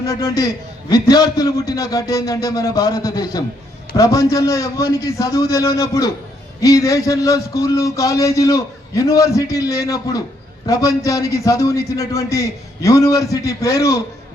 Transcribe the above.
ఉన్నటువంటి విద్యార్థులు పుట్టిన గడ్డ ఏంటంటే మన భారతదేశం. ప్రపంచంలో ఎవ్వనికి చదువు తెలియనప్పుడు, ఈ దేశంలో స్కూళ్ళు, కాలేజీలు, యూనివర్సిటీలు లేనప్పుడు ప్రపంచానికి చదువునిచ్చినటువంటి యూనివర్సిటీ పేరు.